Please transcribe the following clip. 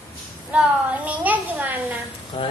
Loh, ininya gimana?